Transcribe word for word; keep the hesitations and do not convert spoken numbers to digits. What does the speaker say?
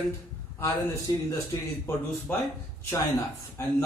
Iron and steel industry is produced by China. And